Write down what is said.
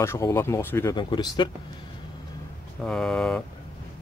Ашуға болатынын осы видеодан көресіздер.